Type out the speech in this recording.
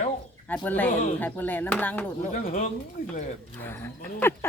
ให้เพิ่นแล่นให้เพิ่นแล่นน้ำลังหลุดโลด ยังเฮิงนี่เลยนะ